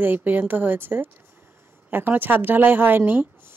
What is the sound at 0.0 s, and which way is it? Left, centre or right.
Speech, right.